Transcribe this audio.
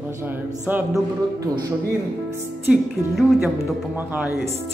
Вважаю за доброту, що він стільки людям допомагає.